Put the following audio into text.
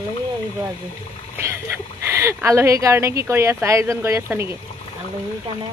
আলহী আহিব আজি। আলহীৰ কাৰণে কি কৰি আছা? আয়োজন কৰি আছা নেকি? আলহীৰ কাৰণে।